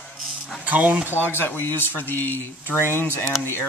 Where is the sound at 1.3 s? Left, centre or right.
Left.